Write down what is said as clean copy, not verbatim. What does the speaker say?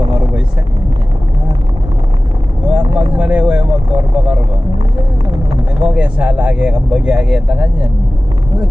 Kurba isa kanya. Nung aku magmaneho, e magkurba-kurba. E mu ke sala ke kang bagya keta kanyan.